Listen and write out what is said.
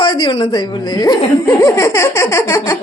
দিও না তাই বলে।